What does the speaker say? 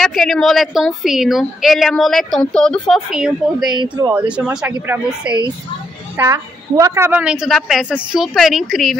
Aquele moletom fino, ele é moletom todo fofinho por dentro, ó. Deixa eu mostrar aqui pra vocês, tá? O acabamento da peça super incrível.